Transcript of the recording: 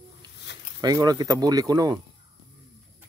Pahingo ra kita buli kuno.